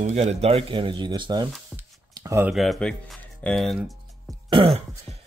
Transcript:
We got a Dark Energy this time, holographic, and.